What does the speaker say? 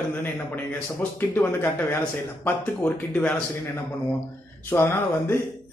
இருந்ததுன்னு என்ன பண்ணுவீங்க? சப்போஸ் கிட்டு வந்து கரெக்டாக வேலை செய்யல, 10க்கு ஒரு கிட்டு வேலை செய்யணும்னு என்ன பண்ணுவோம்? ஸோ அதனால் வந்து